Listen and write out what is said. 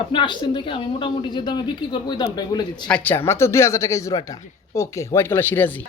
আপনি আসছেন দেখে আমি মোটামুটি যে দামে বিক্রি করবো ওই দামটাই বলে দিচ্ছি। আচ্ছা, মাত্র 2000 টাকা এই জোড়াটা। ওকে, হোয়াইট কালার সিরাজি।